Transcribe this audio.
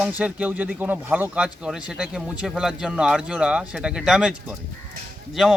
বংশের কেউ যদি কোনো ভালো কাজ করে সেটাকে মুছে ফেলার জন্য আর্যরা সেটাকে ড্যামেজ করে। যেমন।